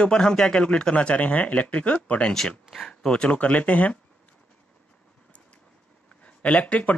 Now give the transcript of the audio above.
ऊपर हम क्या कैलकुलेट करना चाह रहे हैं, इलेक्ट्रिक पोटेंशियल। तो चलो कर लेते हैं। इलेक्ट्रिक।